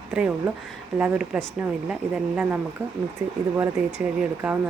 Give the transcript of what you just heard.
അത്രയേ ഉള്ളൂ, അല്ലാതെ ഒരു പ്രശ്നവുമില്ല. ഇതെല്ലാം നമുക്ക് മിക്സി ഇതുപോലെ തേച്ച് കഴുകി എടുക്കാവുന്ന.